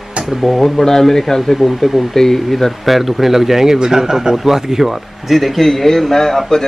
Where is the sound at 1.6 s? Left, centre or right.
Centre.